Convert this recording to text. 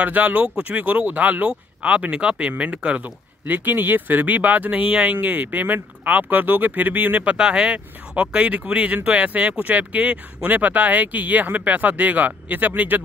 कर्जा लो, कुछ भी करो, उधार लो, आप इनका पेमेंट कर दो, लेकिन ये फिर भी बाज नहीं आएंगे। पेमेंट आप कर दोगे फिर भी उन्हें पता है, और कई रिकवरी एजेंट तो ऐसे हैं कुछ ऐप के, उन्हें पता है कि ये हमें पैसा देगा, इसे अपनी इज्जत।